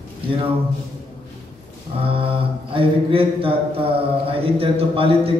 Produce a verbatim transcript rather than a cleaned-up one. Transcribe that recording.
You know, uh, I regret that uh, I entered to politics.